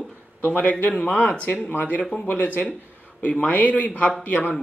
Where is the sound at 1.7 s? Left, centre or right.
Left.